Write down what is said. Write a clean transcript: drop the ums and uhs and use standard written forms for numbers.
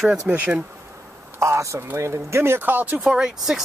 Transmission. Awesome, Landon. Give me a call, 248-6.